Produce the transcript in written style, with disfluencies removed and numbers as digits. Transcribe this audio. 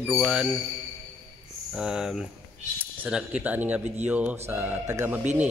Everyone, sa nakakita ani nga video sa taga Mabini.